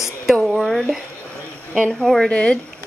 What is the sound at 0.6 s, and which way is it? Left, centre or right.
Speech, centre.